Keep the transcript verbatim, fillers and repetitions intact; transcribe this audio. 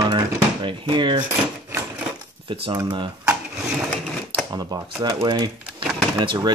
Right here. Fits on the on the box that way, and it's a red.